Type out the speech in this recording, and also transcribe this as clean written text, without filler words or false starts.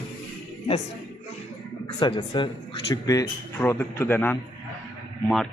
Neyse. Kısacası küçük bir Producto denen market.